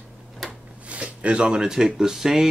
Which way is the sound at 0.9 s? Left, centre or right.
Right.